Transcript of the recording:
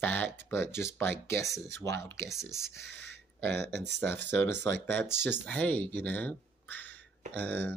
Fact, but just by guesses, wild guesses, and stuff. So it's like, that's just, hey, you know,